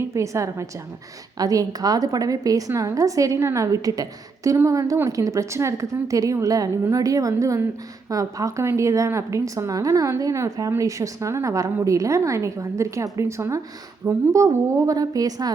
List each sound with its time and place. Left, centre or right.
0.0 s a woman's voice: right
1.4 s a woman's voice: right
4.5 s a woman's voice: right